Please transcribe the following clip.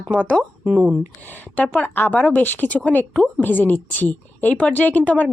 মতো নুন। তারপর আবারও বেশ কিছুক্ষণ একটু ভেজে নিচ্ছি। এই পর্যায়ে কিন্তু আমার